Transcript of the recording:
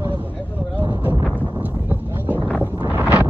Ponérselo, grabo.